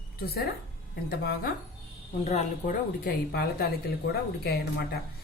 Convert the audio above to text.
చూసారా ఎంత బాగా ఉండ్రాళ్ళు కూడా ఉడికాయి, పాల తాలికలు కూడా ఉడికాయి అన్నమాట.